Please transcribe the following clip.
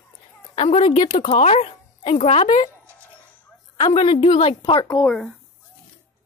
I'm gonna get the car and grab it. I'm gonna do like parkour.